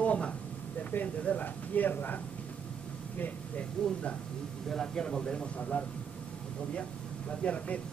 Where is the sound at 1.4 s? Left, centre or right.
Left.